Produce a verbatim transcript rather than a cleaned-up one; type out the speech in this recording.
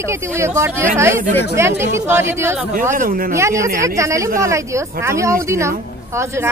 अलिकति उयो गरिदियोस् है, बिहानदेखि गरिदियोस्। यहाँनिर चाहिँ एकजनाले पनि नलाइदियोस्, हामी आउँदिनौँ। हजुर।